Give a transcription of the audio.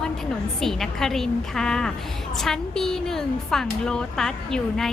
ถนนศรีนครินทร์ค่ะ ชั้น B1 ฝั่งโลตัสอยู่ใน